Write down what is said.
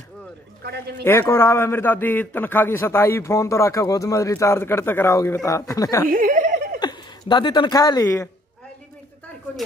एक और आवे मेरी दादी तनख्वाह की सताई, फोन तो रखा गोद में, रिचार्ज करते कराओगी बता। दादी तनख्वाह ली।